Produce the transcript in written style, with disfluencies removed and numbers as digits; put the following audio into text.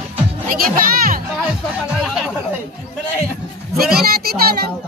Sige pa. Sige na, Tito.